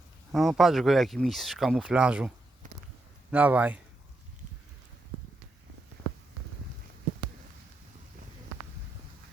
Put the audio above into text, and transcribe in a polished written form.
No patrz go, jaki mistrz kamuflażu. Dawaj.